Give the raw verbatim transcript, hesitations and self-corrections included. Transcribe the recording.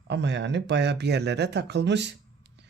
Ama yani baya bir yerlere takılmış.